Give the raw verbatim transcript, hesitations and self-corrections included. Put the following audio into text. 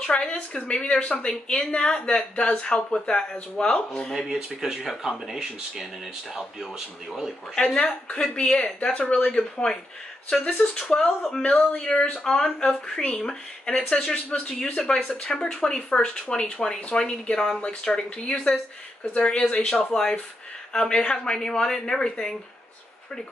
Try this because maybe there's something in that that does help with that as well. Well, maybe it's because you have combination skin and it's to help deal with some of the oily portions. And that could be it. That's a really good point. So this is twelve milliliters on of cream, and it says you're supposed to use it by September twenty-first, twenty twenty. So I need to get on like starting to use this because there is a shelf life. Um, it has my name on it and everything. It's pretty cool.